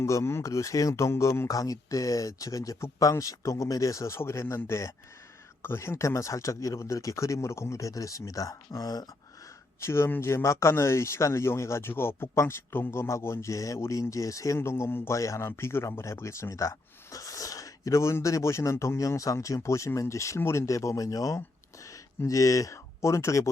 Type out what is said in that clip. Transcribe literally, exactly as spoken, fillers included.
동검 그리고 세형 동검 강의 때 제가 이제 북방식 동검에 대해서 소개를 했는데 그 형태만 살짝 여러분들께 그림으로 공유를 해드렸습니다. 어, 지금 이제 막간의 시간을 이용해 가지고 북방식 동검하고 이제 우리 이제 세형 동검과의 하나 비교를 한번 해보겠습니다. 여러분들이 보시는 동영상 지금 보시면 이제 실물인데 보면요, 이제 오른쪽에.